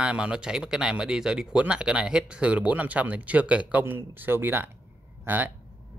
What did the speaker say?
Mà nó cháy một cái này mà đi giờ đi cuốn lại cái này hết từ 400-500 thì chưa kể công siêu đi lại. Đấy.